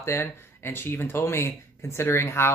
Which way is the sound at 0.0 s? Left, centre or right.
Left.